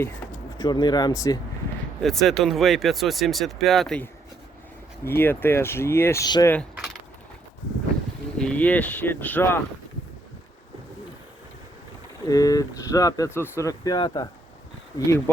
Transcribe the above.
В чорній рамці. Це Тонгвей 575. Є теж, є ще Джа. Джа 545. Їх.